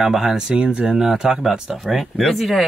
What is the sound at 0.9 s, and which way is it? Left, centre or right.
Speech, centre.